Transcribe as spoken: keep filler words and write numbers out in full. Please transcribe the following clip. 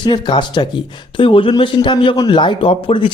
মেশিনের কাজটা কি। তো এই ওজন মেশিনটা আমি যখন লাইট অফ করে দিচ্ছি।